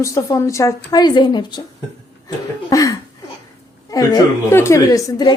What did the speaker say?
Mustafa onun içerisinde. Hayır Zeynep'ciğim. Evet. Döküyorum normalde. Dökebilirsin. Direkt.